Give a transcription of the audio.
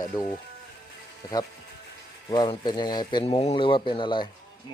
ดู นะครับ ว่ามันเป็นยังไงเป็นมุ้งหรือว่าเป็นอะไร